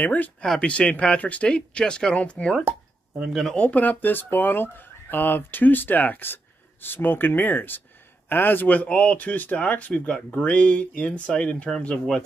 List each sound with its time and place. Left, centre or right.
0.0 s speech: left
0.4 s speech: centre
3.2 s speech: centre
3.5 s speech: left